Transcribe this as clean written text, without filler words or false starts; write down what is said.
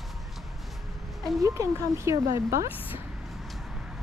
And you can come here by bus.